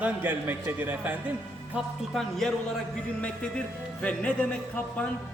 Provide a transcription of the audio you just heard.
Gelmektedir efendim. Kap tutan yer olarak bilinmektedir ve ne demek Kabban?